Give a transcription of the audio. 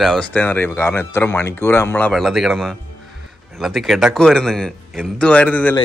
അവസ്ഥയെന്നറിയാം. കാരണം എത്ര മണിക്കൂർ നമ്മൾ ആ വെള്ളത്തിൽ കിടന്ന് വെള്ളത്തിൽ കിടക്കുമായിരുന്നു. എന്തുവായിരുന്നു ഇതല്ലേ.